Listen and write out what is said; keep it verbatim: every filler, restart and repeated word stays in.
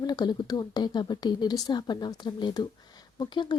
కలుగుతూ ఉంటాయి కాబట్టి నిరుత్సాహపడిన అవసరం లేదు. ముఖ్యంగా.